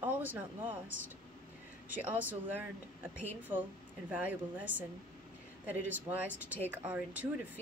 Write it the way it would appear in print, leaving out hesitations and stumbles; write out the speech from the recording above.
All was not lost. She also learned a painful and valuable lesson, that it is wise to take our intuitive